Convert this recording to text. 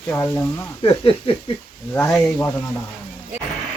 পারলাম না, যাই এই ঘটনাটা হয় না।